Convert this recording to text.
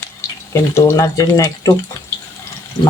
কিন্তু ওনার জন্য একটু।